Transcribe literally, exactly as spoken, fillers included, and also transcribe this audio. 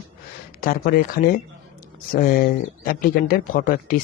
তারপরে এখানে অ্যাপ্লিক্যান্টের ফটো একটি।